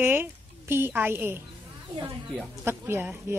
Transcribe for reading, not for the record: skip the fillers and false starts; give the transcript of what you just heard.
P-I-A. Bakpia. Bakpia, yeah.